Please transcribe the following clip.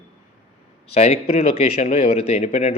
సైనిక్పురి లొకేషన్లో ఎవరైతే ఇండిపెండెంట్.